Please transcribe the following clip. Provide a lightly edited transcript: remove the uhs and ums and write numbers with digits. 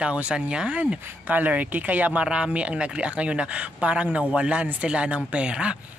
Yan, Kalerky. Kaya marami ang nag-react ngayon na parang nawalan sila ng pera.